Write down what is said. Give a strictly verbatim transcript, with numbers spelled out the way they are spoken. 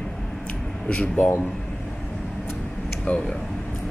This is bomb. Oh yeah.